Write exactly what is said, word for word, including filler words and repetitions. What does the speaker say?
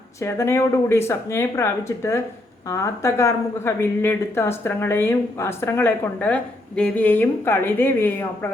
ചേതനയോടുകൂടി സംജ്ഞയെ പ്രാപിച്ചിട്ട് ആത്തകാർമുഖ വില്ലെടുത്ത അസ്ത്രങ്ങളെയും അസ്ത്രങ്ങളെ കൊണ്ട് ദേവിയെയും കാളിദേവിയെയും.